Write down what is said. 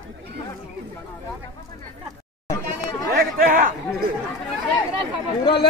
पूरा।